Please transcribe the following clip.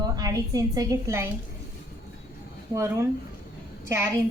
2.5 inch घेतला आहे, वरून 4 इंच.